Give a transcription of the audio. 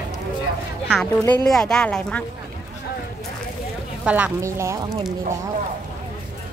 หาดูเรื่อยๆ ได้อะไรมั่ง ฝรั่งมีแล้วองุ่นมีแล้ว